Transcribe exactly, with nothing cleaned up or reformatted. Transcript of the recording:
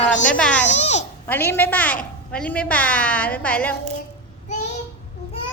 บ๊ายบาย มารีบ๊ายบายมารีบ๊ายบายบ๊ายบายเร็ว